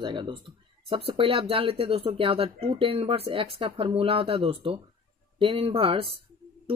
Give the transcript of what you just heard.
जाएगा दोस्तों। सबसे पहले आप जान लेते हैं दोस्तों क्या होता है 2 tan inverse x का फार्मूला होता है दोस्तों, tan inverse 2।